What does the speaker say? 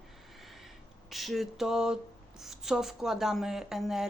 Czy to, w co wkładamy energię,